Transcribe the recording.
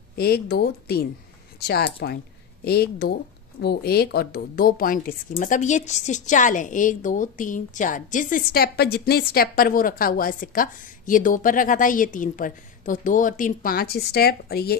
1 2 3 4 point, 1 2 वो 1 और 2, 2 point इसकी, मतलब ये चाल है 1 2 3 4। जिस स्टेप पर, जितने स्टेप पर वो रखा हुआ है सिक्का, ये 2 पर रखा था, ये 3 पर, तो 2 और 3 5 स्टेप, और ये।